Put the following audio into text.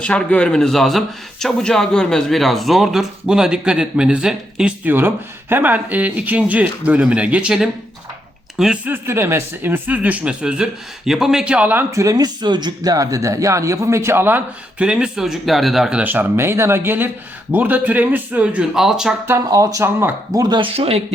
Görmeniz lazım. Çabucağı görmez biraz zordur. Buna dikkat etmenizi istiyorum. Hemen ikinci bölümüne geçelim. Ünsüz türemesi, ünsüz düşme sözüdür. Yapım eki alan türemiş sözcüklerde de, yani yapım eki alan türemiş sözcüklerde de arkadaşlar meydana gelir. Burada türemiş sözcüğün alçaktan alçalmak. Burada şu